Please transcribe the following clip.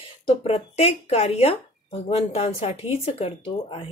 तो प्रत्येक कार्य भगवंतांसाठीच करतो आहे.